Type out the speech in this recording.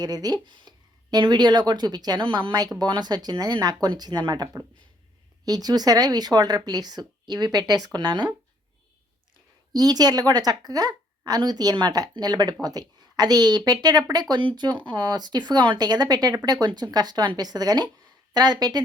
ఇది నేను వీడియోలో కూడా చూపించాను. మా అమ్మాయికి బోనస్ వచ్చిందని నాకు కొనిచ్చిందనమాట అప్పుడు. ఇది చూసారా, ఇవి షోల్డర్ ప్లీట్స్, ఇవి పెట్టేసుకున్నాను. ఈ చీరలు కూడా చక్కగా అనుగుతాయి అనమాట, నిలబడిపోతాయి. అది పెట్టేటప్పుడే కొంచెం స్టిఫ్గా ఉంటాయి కదా, పెట్టేటప్పుడే కొంచెం కష్టం అనిపిస్తుంది. కానీ తర్వాత పెట్టిన